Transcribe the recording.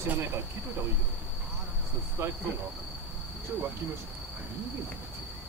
知らないから聞いといた方がいいよ。ストライクゾーンが分かんない。一応脇の下。人間なんだ。